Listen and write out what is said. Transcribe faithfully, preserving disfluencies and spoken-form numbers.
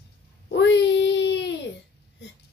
Whee!